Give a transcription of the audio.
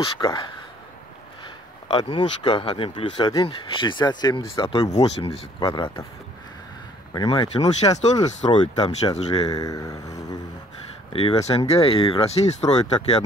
Однушка 1 плюс 1, 60, 70, а то и 80 квадратов. Понимаете? Ну, сейчас тоже строят там, сейчас уже и в СНГ, и в России строят такие.